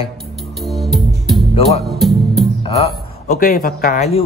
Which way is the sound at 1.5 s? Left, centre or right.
Left.